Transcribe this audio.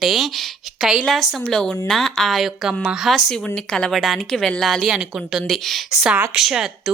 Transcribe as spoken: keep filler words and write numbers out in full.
కైలాసంలో ఉన్న ఆ యొక్క మహాశివుణ్ణి కలవడానికి వెళ్ళాలి అనుకుంటుంది. సాక్షాత్తు.